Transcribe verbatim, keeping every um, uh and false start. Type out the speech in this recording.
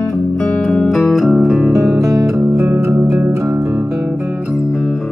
(no speech)